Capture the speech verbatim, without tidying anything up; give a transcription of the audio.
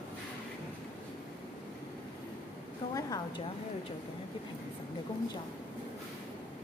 各位校長喺度做緊一啲評審嘅工作。